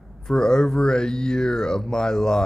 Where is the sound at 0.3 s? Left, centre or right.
Left.